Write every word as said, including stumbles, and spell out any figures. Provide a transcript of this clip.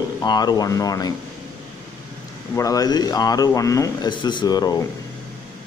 R വണ്ണും ആണ് ഇവിടെ, അതായത് ആർ വണ്ണും എസ് സീറോവും.